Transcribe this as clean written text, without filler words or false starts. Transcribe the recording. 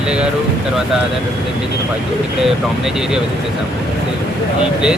గారు తర్వాత అదర్ రిప్రజెంటేటివ్తో పాటు ఇక్కడ ప్రామినేజ్ ఏరియా విజిట్ చేసాము. సో ఈ ప్లేస్.